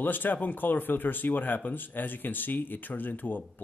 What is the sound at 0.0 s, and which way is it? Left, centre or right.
Speech, left.